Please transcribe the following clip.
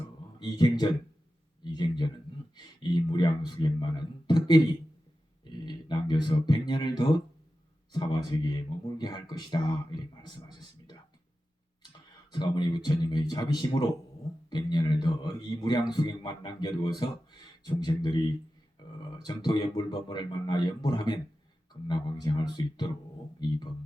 이 경전은 이 무량수경만은 특별히 남겨서 100년을 더 사바세계에 머물게 할 것이다. 이렇게 말씀하셨습니다. 석가모니 부처님의 자비심으로 100년을 더 이 무량수경만 남겨두어서 중생들이 정토 염불법문을 만나 염불하면 극락왕생할 수 있도록 이